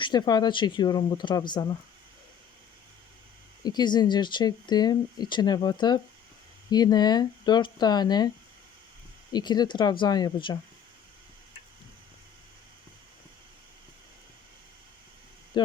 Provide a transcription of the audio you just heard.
3 defa da çekiyorum bu trabzanı. 2 zincir çektim, içine batıp yine 4 tane ikili trabzan yapacağım.